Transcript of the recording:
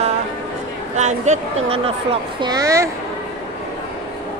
Lanjut dengan vlognya.